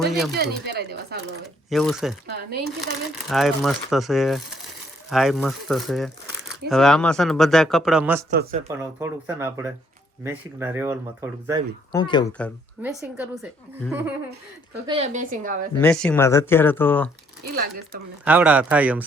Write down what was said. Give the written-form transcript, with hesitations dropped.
એમ. કયો નહીં પહેરાઈ દેવા ચાલો હવે. એવું છે. હા, નહીં અંકિતા બેન? આય મસ્ત છે, આય મસ્ત છે. હવે આમાં છે ને બધા કપડાં મસ્ત જ છે, પણ હવે થોડુંક છે ને આપણે મેસિંગના લેવલમાં થોડુંક જાવી. શું કેવું તારું? મેસિંગ કરવું છે તો કયા મેસિંગ આવે છે? મેસિંગમાં તો અત્યારે તો ઈ લાગે છે તમને? આવડા થાય એમ.